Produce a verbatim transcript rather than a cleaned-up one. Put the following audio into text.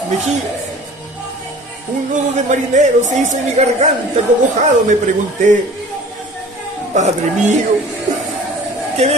Mejillas. Un nudo de marinero se hizo en mi garganta, acongojado me pregunté: Padre mío, ¿qué me